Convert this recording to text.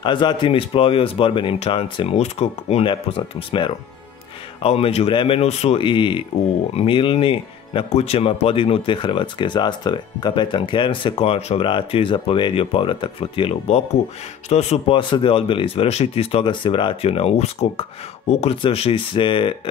A zatim isplovio s borbenim čamcem Uskok u nepoznatom smeru. A u međuvremenu su i u Milni na kućama podignute hrvatske zastave. Kapetan Kern se konačno vratio i zapovedio povratak flotile u Boku, što su posade odbili izvršiti, stoga se vratio na Uskok, ukrcavši se